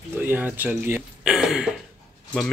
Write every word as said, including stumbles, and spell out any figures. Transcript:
तो यहाँ चल रही है मम्मी।